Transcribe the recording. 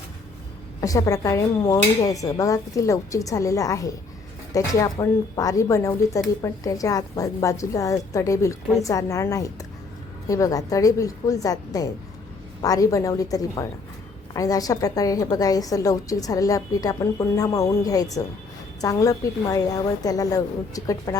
अशा प्रकारे मळून घ्यायचं. बघा किती लवचिक झालेलं आहे. त्याची आपण पारी बनवली तरी पण त्याच्या आत बाजूला तडे बिलकुल जाणार नाहीत. हे बघा, तडे बिलकुल जात नाही पारी बनवली तरी पण. आणि अशा प्रकारे हे बघा, असं लवचिक झालेलं पीठ आपण पुन्हा मळून घ्यायचं. चांगलं पीठ मळल्यावर त्याला चिकटपणा.